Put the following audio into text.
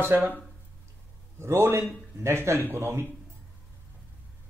7, role in national economy.